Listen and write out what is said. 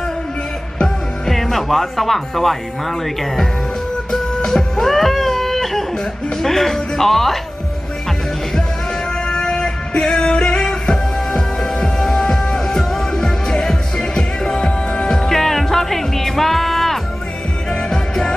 เพลงแบบว่าสว่างสวัยมากเลยแก อ๋อ อันนี้ แกชอบเพลงนี้มาก